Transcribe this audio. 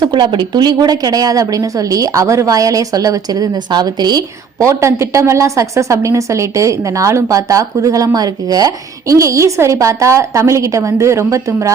அப்படி துளி கூட கிடையாது அப்படின்னு சொல்லி அவர் வாயாலே சொல்ல வச்சிருது இந்த சாவித்திரி. போட்டம் திட்டமெல்லாம் சக்சஸ் அப்படின்னு சொல்லிட்டு இந்த நாளும் பார்த்தா குதூகலமா இருக்குங்க. இங்க ஈஸ்வரி பார்த்தா தமிழ்கிட்ட வந்து ரொம்ப திமிரா.